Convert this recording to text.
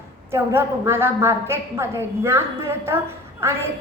तेवढं तुम्हाला मार्केटमध्ये ज्ञान मिळतं आणि.